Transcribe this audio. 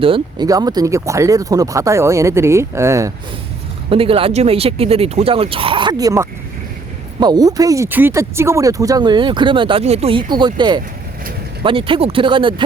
이게 아무튼 이게 관례로 돈을 받아요, 얘네들이. 예. 근데 이걸 안 주면 이 새끼들이 도장을 저기 막 5페이지 뒤에 딱 찍어버려, 도장을. 그러면 나중에 또 입국 할 때 만약 태국 들어가는.